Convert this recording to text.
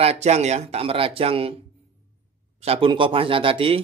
Merajang ya, tak merajang sabun kopasnya tadi.